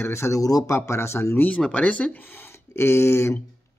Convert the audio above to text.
Regresa de Europa para San Luis, me parece.